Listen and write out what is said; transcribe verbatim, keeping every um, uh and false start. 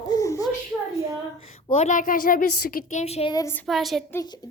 Oğlum boş ver ya. Bu arada arkadaşlar, biz Squid Game şeyleri sipariş ettik.